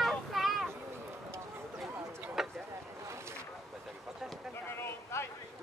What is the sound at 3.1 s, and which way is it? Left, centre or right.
Boat, right.